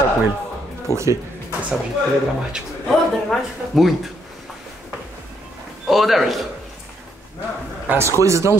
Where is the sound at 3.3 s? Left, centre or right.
Centre.